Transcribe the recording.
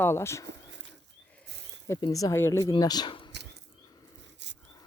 Sağlar. Hepinize hayırlı günler.